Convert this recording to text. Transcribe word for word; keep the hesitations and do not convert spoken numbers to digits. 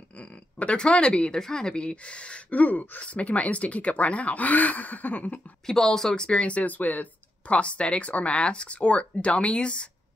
But they're trying to be. They're trying to be. Ooh, it's making my instinct kick up right now. People also experience this with prosthetics or masks or dummies.